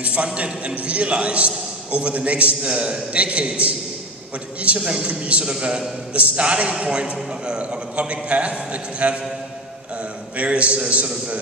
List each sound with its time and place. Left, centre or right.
0.0 s a man's voice: right
4.8 s a man's voice: right
10.3 s a man's voice: right